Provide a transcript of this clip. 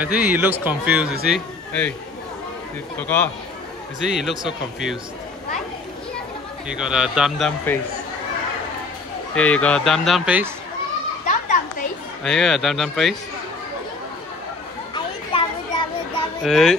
I think he looks confused, you see? Hey, Coco, you see, he looks so confused. What? He got a dumb dumb face. Here, you got a dumb dumb face? Dumb dumb face? Are you a dumb dumb face? I double double double. Hey.